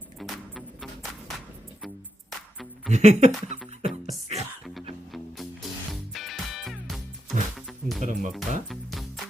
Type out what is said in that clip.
손가락 맛봐?